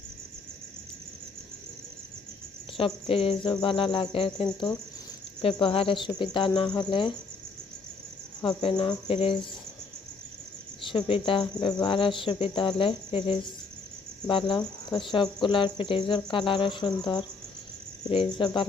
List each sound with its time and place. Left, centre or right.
2.7 s speech: left
6.7 s cricket: centre
8.4 s speech: centre
10.8 s speech: centre